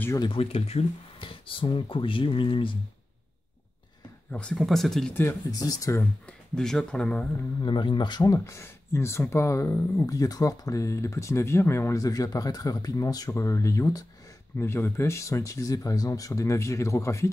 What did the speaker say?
Les bruits de calcul sont corrigés ou minimisés. Alors ces compas satellitaires existent déjà pour la marine marchande. Ils ne sont pas obligatoires pour les petits navires, mais on les a vus apparaître très rapidement sur les yachts, les navires de pêche. Ils sont utilisés par exemple sur des navires hydrographiques.